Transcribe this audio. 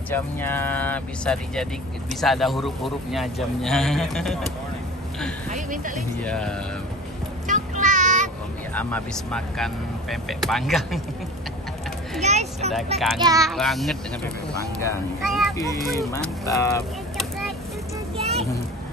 Jamnya bisa dijadi, bisa ada huruf-hurufnya jamnya. Ayo minta lagi. Iya. Coklat. Om Iam habis makan pempek panggang. Guys, udah kangen banget dengan pempek panggang. Oke, mantap. Coklat itu, guys.